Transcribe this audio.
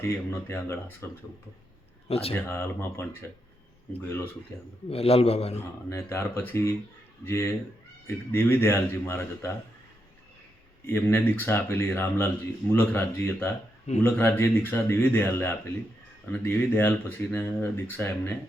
એમનો ત્યાં આગળ આશ્રમ છે ઉપર. આજે હાલમાં પણ છે, હું ગયેલો છું ત્યાં આગળ. લાલ બાબાનું. હા, અને ત્યાર પછી જે એક દેવી દયાલજી મહારાજ હતા, એમને દીક્ષા આપેલી રામલાલજી મુલખરાજજી હતા. મુલખરાજજીએ દીક્ષા દેવી દયાલને આપેલી અને દેવી દયાલ પછીને દીક્ષા એમને.